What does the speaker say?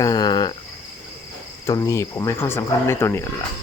ตัวนี้ผมให้ความสำคัญในตัวนี้ล่ะ